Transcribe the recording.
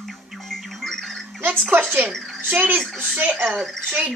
Next question. Shade.